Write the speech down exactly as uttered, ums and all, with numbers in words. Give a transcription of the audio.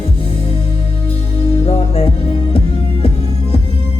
รอดแล้ว